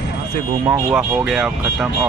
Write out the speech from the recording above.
यहाँ से घूमा हुआ हो गया अब ख़त्म।